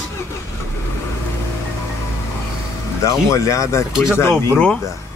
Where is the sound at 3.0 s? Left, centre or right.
Left.